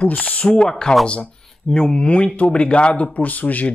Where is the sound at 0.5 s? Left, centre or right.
Centre.